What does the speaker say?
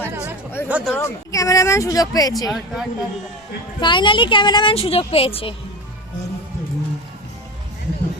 Cameraman সুযোগ পেয়েছে, finally cameraman সুযোগ পেয়েছে।